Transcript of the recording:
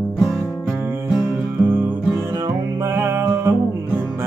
You've been on my lonely mind.